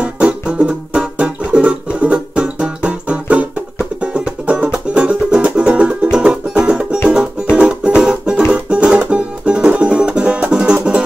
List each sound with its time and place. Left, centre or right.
0.0 s music: right
8.0 s music: centre